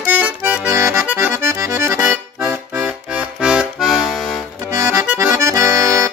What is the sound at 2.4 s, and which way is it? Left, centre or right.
Music, right.